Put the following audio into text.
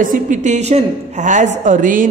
Precipitation has a rain.